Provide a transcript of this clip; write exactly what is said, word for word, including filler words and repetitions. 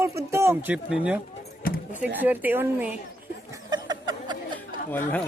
Pud to. Ang jeep ninyo? Basig swerte on me. Wala.